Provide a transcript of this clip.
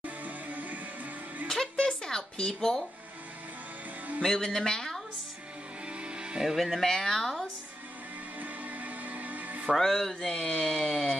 Check this out, people. Moving the mouse. Moving the mouse. Frozen.